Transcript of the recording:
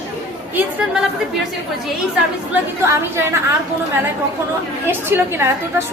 Instant মেলাতে piercing করেছি। এই সার্ভিসগুলো কিন্তু আমি জানি না আর কোনো মেলায় কখনো এসছিল কিনা, এতটা।